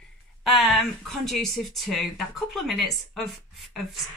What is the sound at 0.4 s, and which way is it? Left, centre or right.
Speech, centre.